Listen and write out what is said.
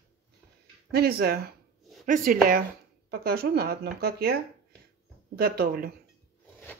Нарезаю, разделяю. Покажу на одном, как я готовлю.